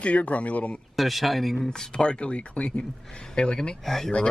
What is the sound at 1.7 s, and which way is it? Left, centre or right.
Speech, left.